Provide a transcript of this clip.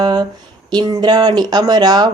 Indrani Amara.